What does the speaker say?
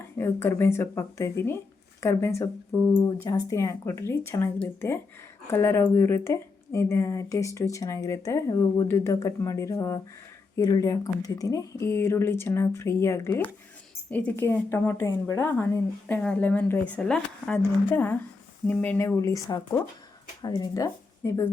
ಇವಾಗ ಕರ್ಬೇವಿನ ಸೊಪ್ಪು ಹಾಕ್ತಾಯಿದ್ದೀನಿ. ಕರ್ಬೇವಿನ ಸೊಪ್ಪು ಜಾಸ್ತಿನೇ ಹಾಕ್ಕೊಡ್ರಿ, ಚೆನ್ನಾಗಿರುತ್ತೆ, ಕಲರಾಗೂ ಇರುತ್ತೆ, ಇದು ಟೇಸ್ಟು ಚೆನ್ನಾಗಿರುತ್ತೆ. ಇವಾಗ ಉದ್ದುದ್ದ ಕಟ್ ಮಾಡಿರೋ ಈರುಳ್ಳಿ ಹಾಕ್ಕೊತಿದ್ದೀನಿ. ಈ ಈರುಳ್ಳಿ ಚೆನ್ನಾಗಿ ಫ್ರೈ ಆಗಲಿ. ಇದಕ್ಕೆ ಟೊಮೊಟೊ ಏನು ಬೇಡ, onion lemon rice ಅಲ್ಲ, ಆದ್ದರಿಂದ ನಿಂಬೆಹಣ್ಣೆ ಹುಳಿ ಸಾಕು. ಅದರಿಂದ ಇವಾಗ.